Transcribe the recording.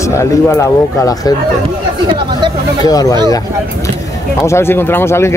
Saliva la boca a la gente. Qué barbaridad. Vamos a ver si encontramos a alguien que